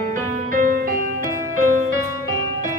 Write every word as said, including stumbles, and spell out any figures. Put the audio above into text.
(no speech)